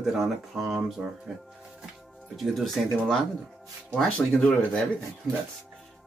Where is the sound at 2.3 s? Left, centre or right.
Centre.